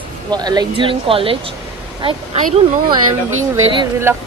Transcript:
Like during college. I don't know, I'm being very reluctant.